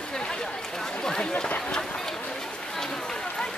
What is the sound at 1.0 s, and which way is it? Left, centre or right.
Run, left.